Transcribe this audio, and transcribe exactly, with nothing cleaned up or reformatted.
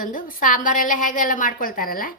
ಒಂದು ಸಾಂಬಾರೆಲ್ಲ ಹೇಗೆಲ್ಲ ಮಾಡ್ಕೊಳ್ತಾರಲ್ಲ.